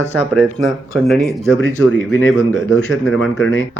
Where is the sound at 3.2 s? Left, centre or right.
Left.